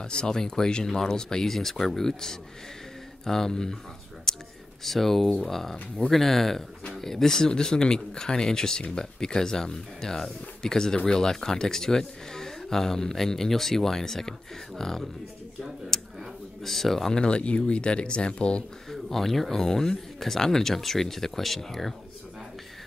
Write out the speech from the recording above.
Solving equation models by using square roots. We're gonna this one's gonna be kind of interesting, but because of the real life context to it, and you'll see why in a second. So I'm gonna let you read that example on your own, because I'm gonna jump straight into the question here.